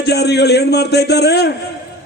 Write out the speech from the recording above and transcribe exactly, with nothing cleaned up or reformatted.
ಜಾರಿಗಳು ಏನ್ ಮಾಡ್ತಾ ಇದ್ದಾರೆ?